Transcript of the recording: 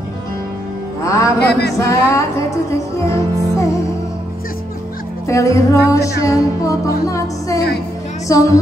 Abbronzate tutte chiazze, peli rosse un po' panazze, son.